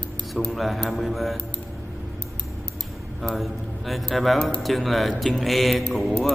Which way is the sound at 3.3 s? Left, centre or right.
Centre.